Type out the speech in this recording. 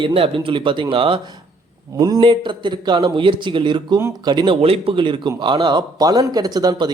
என்ன அப்படின்னு சொல்லி பார்த்தீங்கன்னா, முன்னேற்றத்திற்கான முயற்சிகள் இருக்கும், கடின உழைப்புகள் இருக்கும். ஆனால் பலன் கிடைச்சதான் பார்த்தீங்கன்னா.